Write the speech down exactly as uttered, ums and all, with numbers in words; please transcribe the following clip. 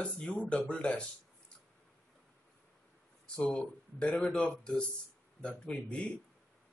U double dash. So derivative of this, that will be